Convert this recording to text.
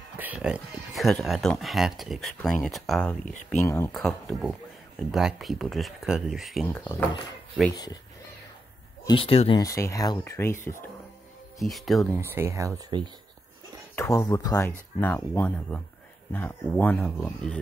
Because I don't have to explain, it's obvious. Being uncomfortable with black people just because of their skin color is racist. He still didn't say how it's racist, though. He still didn't say how it's racist. 12 replies, not one of them. Not one of them is.